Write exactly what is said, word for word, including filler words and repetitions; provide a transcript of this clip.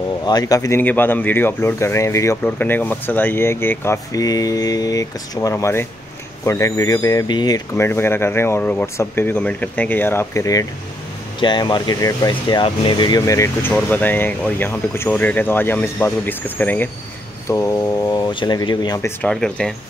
तो आज काफ़ी दिन के बाद हम वीडियो अपलोड कर रहे हैं। वीडियो अपलोड करने का मकसद आज ये है कि काफ़ी कस्टमर हमारे कॉन्टैक्ट वीडियो पे भी कमेंट वगैरह कर रहे हैं और व्हाट्सअप पे भी कमेंट करते हैं कि यार आपके रेट क्या है, market rate price क्या है, आपने वीडियो में रेट कुछ और बताए हैं और यहाँ पे कुछ और रेट है। तो आज हम इस बात को डिस्कस करेंगे। तो चलें वीडियो को यहाँ पे स्टार्ट करते हैं।